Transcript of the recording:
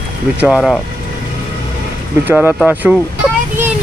बेचारा बेचारा ताशु।